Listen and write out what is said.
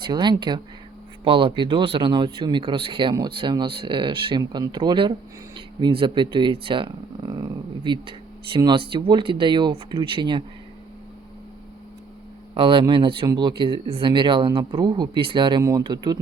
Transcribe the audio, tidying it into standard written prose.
Ціленьке, впала підозра на оцю мікросхему. Це у нас шим-контролер. Він запитується від 17 вольт, іде його включення. Але ми на цьому блокі заміряли напругу після ремонту. Тут